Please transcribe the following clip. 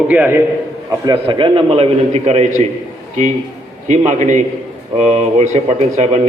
योग्य आहे. आपल्या सगळ्यांना मला विनंती करायची की ही मागणी वळसे पाटील साहेबांनी.